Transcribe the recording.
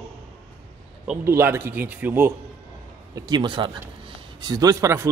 Vamos do lado aqui que a gente filmou. Aqui, moçada. Esses dois parafusos.